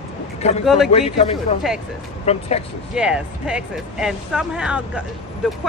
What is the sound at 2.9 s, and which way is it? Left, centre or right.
Speech, centre.